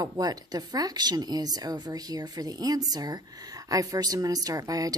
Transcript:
What the fraction is over here for the answer, I first am going to start by